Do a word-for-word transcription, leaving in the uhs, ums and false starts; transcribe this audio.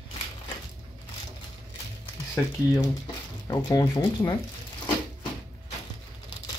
Esse aqui é, um, é o conjunto, né?